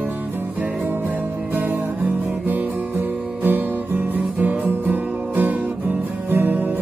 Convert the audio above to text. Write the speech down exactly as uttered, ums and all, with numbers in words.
Sing ati-ati isoku mung mendem.